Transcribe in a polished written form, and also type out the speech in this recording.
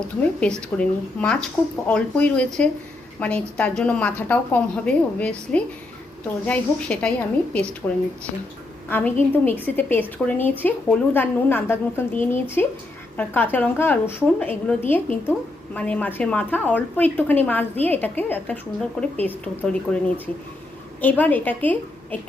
প্রথমে পেস্ট করে নিই। মাছ খুব অল্পই রয়েছে, মানে তার জন্য মাথাটাও কম হবে অবভিয়াসলি। তো যাই হোক, সেটাই আমি পেস্ট করে নিচ্ছি। আমি কিন্তু মিক্সিতে পেস্ট করে নিয়েছি, হলুদ আর নুন আন্দাজ মতন দিয়ে নিয়েছি, আর কাঁচা লঙ্কা আর রসুন এগুলো দিয়ে কিন্তু মানে মাছের মাথা অল্প একটুখানি মাছ দিয়ে এটাকে একটা সুন্দর করে পেস্ট তৈরি করে নিয়েছি। এবার এটাকে একটু